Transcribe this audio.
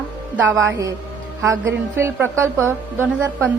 दावा आहे. हा ग्रीनफील्ड प्रकल्प 2015.